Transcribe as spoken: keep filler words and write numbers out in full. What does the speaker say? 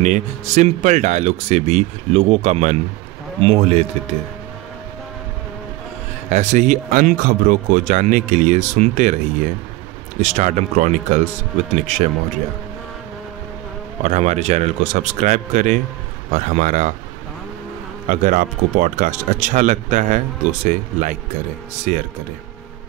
अपने simple dialogue से भी लोगों का मन मोह लेते थे। ऐसे ही अन्य खबरों को जानने के लिए सुनते रहिए Stardom Chronicles with Nikshay Maurya और हमारे चैनल को सब्सक्राइब करें और हमारा अगर आपको पॉडकास्ट अच्छा लगता है तो उसे लाइक करें, शेयर करें।